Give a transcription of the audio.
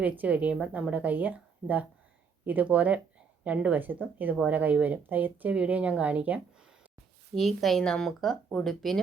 വെച്ച് കഴിയുമ്പം നമ്മുടെ കൈ ഇതാ ഇതുപോലെ രണ്ട് വശത്തും ഇതുപോലെ കൈ വരും. തയ്ച്ച വീഡിയോ ഞാൻ കാണിക്കാം. ഈ കൈ നമുക്ക് ഉടുപ്പിന്.